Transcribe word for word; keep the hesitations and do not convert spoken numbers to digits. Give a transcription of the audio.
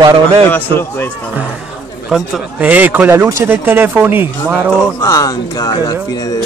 Maronetto. Solo questa. Quanto... Eh, con la luce del telefonino, Quanto manca alla fine del